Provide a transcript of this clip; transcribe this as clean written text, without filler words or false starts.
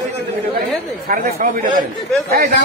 সারাদের সব ভিডিও করেন।